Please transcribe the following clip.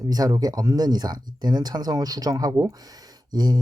의사록에 없는 이상 이때는 찬성을 수정하고.